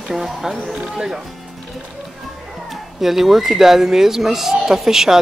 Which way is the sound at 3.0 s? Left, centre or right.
Centre.